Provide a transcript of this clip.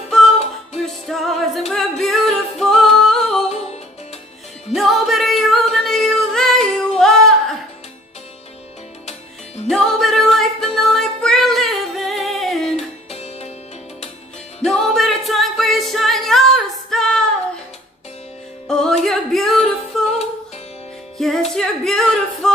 We're stars and we're beautiful. No better you than the you that you are. No better life than the life we're living. No better time for you shine your star. Oh, you're beautiful. Yes, you're beautiful.